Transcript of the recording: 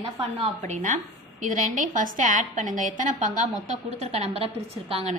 என்ன பண்ணோம் அப்படின்னா இது ரெண்டையும் ஃபஸ்ட்டு ஆட் பண்ணுங்கள். எத்தனை பங்காக மொத்தம் கொடுத்துருக்க நம்பரை பிரிச்சிருக்காங்கன்னு.